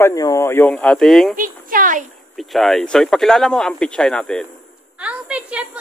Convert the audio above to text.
Nyo yung ating Pichay. Pichay. So ipakilala mo ang pichay natin. Ang pichay po.